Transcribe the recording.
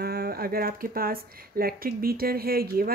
अगर आपके पास electric beater है, ये।